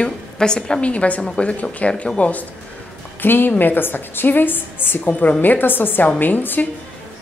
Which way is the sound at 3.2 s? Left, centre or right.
Left.